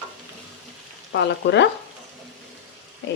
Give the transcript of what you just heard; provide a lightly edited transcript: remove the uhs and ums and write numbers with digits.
పాలకూర.